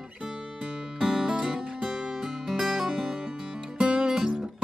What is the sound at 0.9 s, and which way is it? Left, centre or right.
Music, right.